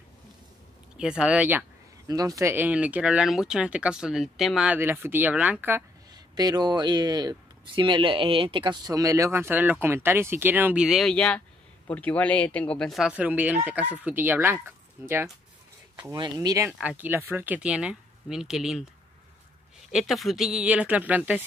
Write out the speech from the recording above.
Y esa de allá. Entonces no quiero hablar mucho en este caso del tema de la frutilla blanca, pero si en este caso me lo dejan saber en los comentarios si quieren un video ya, porque igual tengo pensado hacer un video en este caso frutilla blanca, ya. Como ven, miren aquí la flor que tiene, miren qué linda. Esta frutilla yo la planté.